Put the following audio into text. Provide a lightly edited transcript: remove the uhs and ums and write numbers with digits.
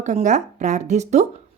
ప్రార్థిస్తూ.